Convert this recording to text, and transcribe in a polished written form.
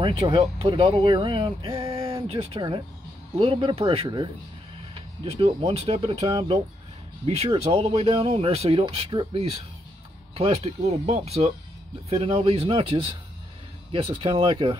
Wrench will help put it all the way around and just turn it. A little bit of pressure there. Just do it one step at a time. Don't be sure it's all the way down on there so you don't strip these plastic little bumps up that fit in all these notches. I guess it's kind of like a